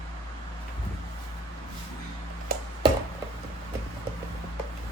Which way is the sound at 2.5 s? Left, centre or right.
Right.